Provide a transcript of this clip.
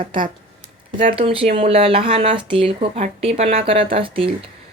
जातात. जर तुमची मुलं लहान असतील, खूप हट्टीपणा करत असतील.